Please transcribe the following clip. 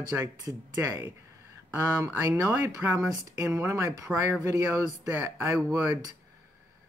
Project today. I know I had promised in one of my prior videos that I would